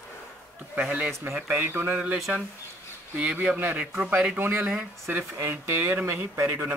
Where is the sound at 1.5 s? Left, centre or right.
Right.